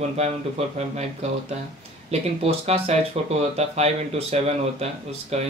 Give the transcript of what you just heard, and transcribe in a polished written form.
5 × 455 का होता है। लेकिन postcard size photo होता है 5 × 7 होता है, उसका।